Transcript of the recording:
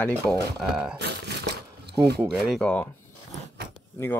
呢個Google 嘅呢個。